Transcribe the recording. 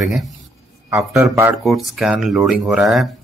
After bar code scan loading हो रहा है।